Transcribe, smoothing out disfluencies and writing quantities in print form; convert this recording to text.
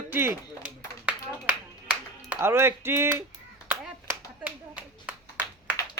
একটি, আরো একটি।